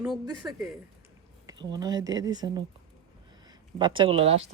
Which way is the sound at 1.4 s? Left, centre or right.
Centre.